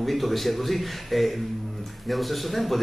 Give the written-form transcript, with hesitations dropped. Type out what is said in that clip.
Convinto che sia così e nello stesso tempo.